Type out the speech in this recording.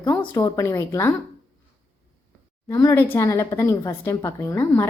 Store பண்ணி வைக்கலாம். நம்மளுடைய சேனலை இப்போ தான் நீங்கள் ஃபஸ்ட் டைம் பார்க்குறீங்கன்னா.